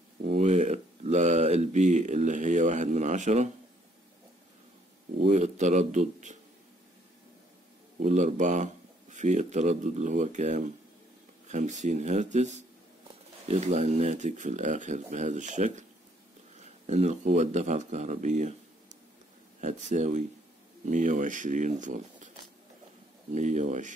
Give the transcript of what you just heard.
وال B اللي هي 1 من 10، والتردد والأربعة في التردد اللي هو كام؟ 50 هرتز. يطلع الناتج في الآخر بهذا الشكل إن القوة الدافعة الكهربية هتساوي 120 فولت، 120.